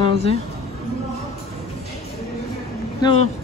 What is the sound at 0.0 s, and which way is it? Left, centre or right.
Speech, centre.